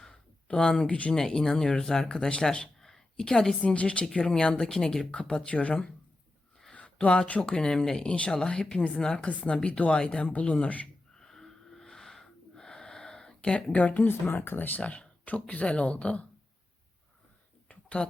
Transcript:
Duanın gücüne inanıyoruz arkadaşlar. 2 adet zincir çekiyorum. Yandakine girip kapatıyorum. Dua çok önemli. İnşallah hepimizin arkasına bir dua eden bulunur. Gördünüz mü arkadaşlar? Çok güzel oldu. Çok tatlı.